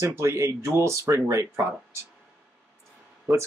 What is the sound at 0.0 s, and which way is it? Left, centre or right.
Speech, right.